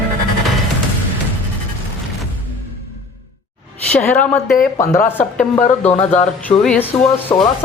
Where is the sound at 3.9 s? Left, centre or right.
Centre.